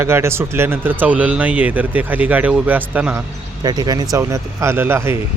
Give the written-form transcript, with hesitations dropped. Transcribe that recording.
गाड्या सुटल्यानंतर चावलेलं नाही आहे, तर ते खाली गाड्या उभ्या असताना त्या ठिकाणी चावण्यात आलेलं आहे.